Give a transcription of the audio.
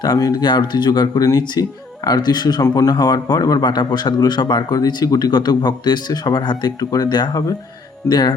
তা আমি এদিকে আরতি জোগাড় করে নিচ্ছি। আরতি সুসম্পন্ন হওয়ার পর এবার বাটা প্রসাদগুলো সব বার করে দিচ্ছি। গুটি কতক ভক্ত এসছে, সবার হাতে একটু করে দেওয়া হবে। দেওয়ার।